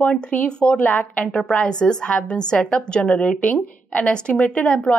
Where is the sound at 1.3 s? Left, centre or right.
Centre.